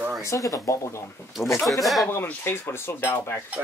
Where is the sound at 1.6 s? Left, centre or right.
Centre.